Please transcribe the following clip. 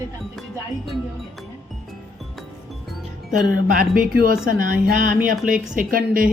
त्याची जाळी पण घेऊन येते. तर बार्बेक्यू असं ना, ह्या आम्ही आपलं एक सेकंड डे.